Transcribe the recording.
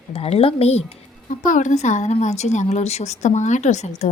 അതാണല്ലോ മെയിൻ. അപ്പോൾ അവിടുന്ന് സാധനം വാങ്ങിച്ചു ഞങ്ങളൊരു സ്വസ്ഥമായിട്ടൊരു സ്ഥലത്ത്.